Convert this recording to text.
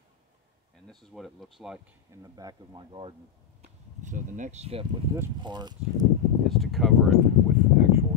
And this is what it looks like in the back of my garden. So the next step with this part is to cover it with actual